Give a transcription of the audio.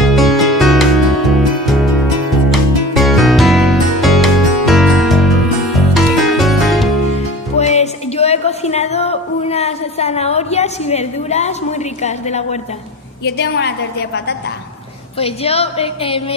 Pues yo he cocinado unas zanahorias y verduras muy ricas de la huerta. Yo tengo una tortilla de patata. Pues yo me